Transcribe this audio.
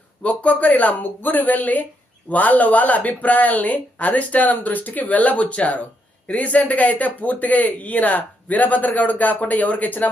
ఒక్కొక్కరు ఇలా ముగ్గురు వెళ్ళి వాళ్ళ వాళ్ళ అభిప్రాయాల్ని అధిష్టానం దృష్టికి వెళ్ళబుచ్చారు. రీసెంట్ గా అయితే పూర్తిగా ఈయన వీరభద్ర గౌడ్ కాకుండా ఎవరికి ఇచ్చినా.